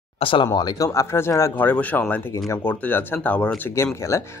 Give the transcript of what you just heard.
আসসালামু আলাইকুম। আপনারা যারা ঘরে বসে অনলাইন থেকে ইনকাম করতে যাচ্ছেন, তা আবার হচ্ছে গেম খেলে,